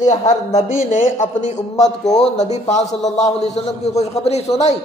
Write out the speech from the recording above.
हर नबी ने अपनी उम्मत को नबी पाक सल्लल्लाहु अलैहि वसल्लम की खुशखबरी सुनाई।